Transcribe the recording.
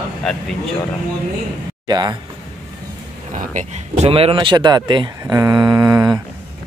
Adventure. Yeah. Okay. So meron na siya dati.